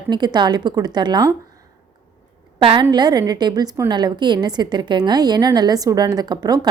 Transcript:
சட்னிக்கு தாளிப்பு கொடுத்துடலாம். பேனில் 2 டேபிள் ஸ்பூன் அளவுக்கு எண்ணெய் சேர்த்துருக்கேங்க. எண்ணெய் நல்லா சூடானதுக்கப்புறம்.